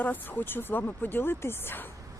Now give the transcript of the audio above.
Зараз хочу з вами поділитись.